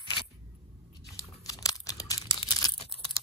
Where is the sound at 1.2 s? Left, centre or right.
Centre.